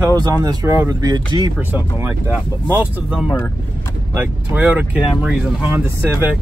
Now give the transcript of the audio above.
Tows on this road would be a Jeep or something like that, but most of them are like Toyota Camrys and Honda Civics.